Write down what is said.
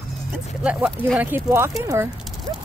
What, you want to keep walking or?